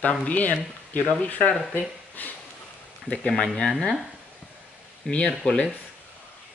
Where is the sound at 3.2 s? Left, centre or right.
Centre.